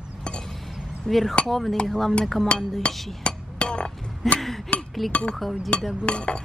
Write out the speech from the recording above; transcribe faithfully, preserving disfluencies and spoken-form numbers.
Верховный главнокомандующий. Кликуха у діда була.